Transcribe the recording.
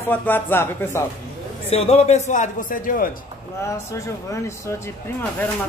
Foto do WhatsApp, pessoal. Seu nome abençoado, e você é de onde? Olá, sou Giovanni, sou de Primavera, Mato.